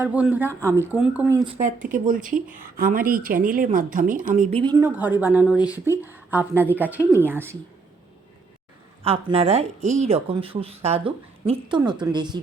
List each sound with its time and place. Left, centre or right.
0.0 s speech: centre
1.5 s a woman's voice: right
4.6 s speech: centre
9.0 s speech: right